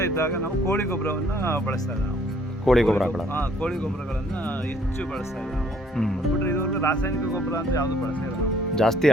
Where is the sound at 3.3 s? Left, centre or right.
Left.